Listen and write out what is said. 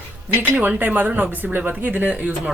Weekly one time ಆದರೂ ನಾವು ಬಿಸಿಬೇಳೆ ಬಾತಿಗೆ ಇದನ್ನೇ ಯೂಸ್.